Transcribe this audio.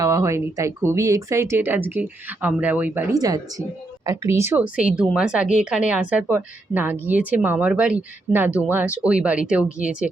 যাওয়া হয়নি, তাই খুবই এক্সাইটেড আজকে আমরা ওই বাড়ি যাচ্ছি। আর ক্রিসও সেই 2 মাস আগে এখানে আসার পর না গিয়েছে মামার বাড়ি, না 2 মাস ওই বাড়িতেও গিয়েছে।